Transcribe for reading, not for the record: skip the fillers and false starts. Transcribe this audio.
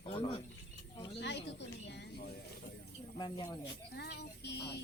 Ah, itutuloy yan. Manya ulit. Ah, okay.